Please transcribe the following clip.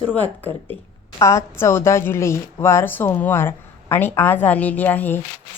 सुरुवात करते. आज 14 जुलै, वार सोमवार आणि आज आलेली आहे.